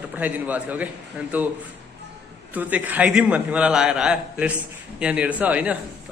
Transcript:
पठाइदिनु भएको थियो। ओके, अनि त्यो चाहिँ खाइदिउँ भन्ने मलाई लागेर आयो। लेट्स यहाँनिर छ होइन।